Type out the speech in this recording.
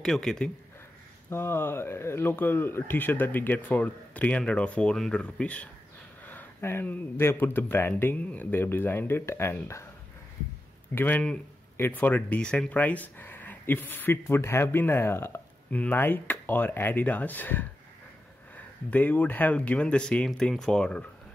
Okay thing. Local t-shirt that we get for 300 or 400 rupees, and they have put the branding, they have designed it and given it for a decent price. If it would have been a Nike or Adidas, they would have given the same thing for